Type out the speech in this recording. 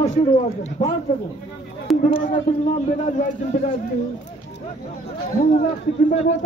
Ашырып азыр баардыгы. Бирөөгө бир нан бере албайсың, бир. Бул улакты ким берип?